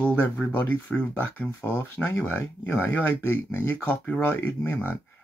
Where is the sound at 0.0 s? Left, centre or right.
Left.